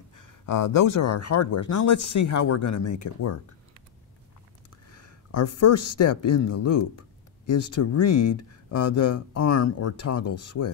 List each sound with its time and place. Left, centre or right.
0.1 s speech: left
1.1 s speech: left
5.3 s speech: left